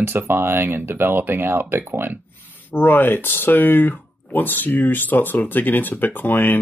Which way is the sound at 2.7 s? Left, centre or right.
Left.